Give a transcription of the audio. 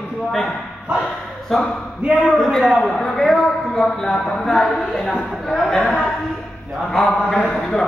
Venga. Son 10 euros tú tienes el bloqueo, tú la patata en la cadera. Vamos, un poquito la.